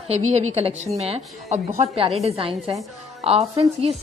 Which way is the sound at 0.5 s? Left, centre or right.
Right.